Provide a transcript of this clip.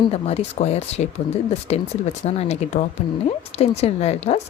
இந்த மாதிரி square shape வந்து இந்த ஸ்டென்சில் வச்சு தான் நான் இன்றைக்கி ட்ரா பண்ணேன். ஸ்டென்சில்.